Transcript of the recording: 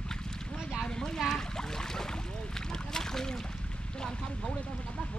Mới giờ này mới ra. Đất đi. Tôi làm xong phụ đây, tao đập đất phụ.